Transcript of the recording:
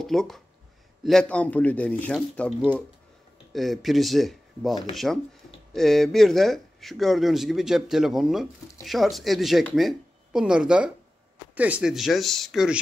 Voltluk LED ampulü deneyeceğim. Tabi bu prizi bağlayacağım. Bir de şu gördüğünüz gibi cep telefonunu şarj edecek mi? Bunları da test edeceğiz, göreceğiz.